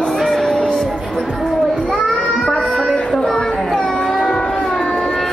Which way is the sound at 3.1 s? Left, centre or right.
Left.